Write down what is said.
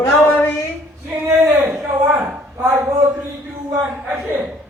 လာပါပြီ။ ရှင်းနေတယ်ရှောင်း1 5 4 3 2 1 action.